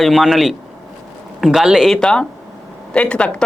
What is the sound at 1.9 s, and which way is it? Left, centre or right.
Speech, centre.